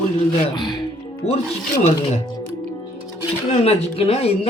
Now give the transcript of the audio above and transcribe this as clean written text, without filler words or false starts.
இந்த ஒரு சிக்கன் வருதுங்க. சிக்கன் என்ன சிக்கனு? இந்த.